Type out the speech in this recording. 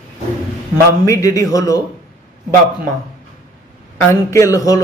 Mummy daddy হলো বাপ মা, আঙ্কেল হলো।